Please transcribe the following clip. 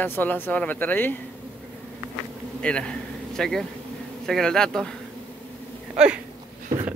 Solo se van a meter ahí. Mira, chequen el dato. ¡Ay!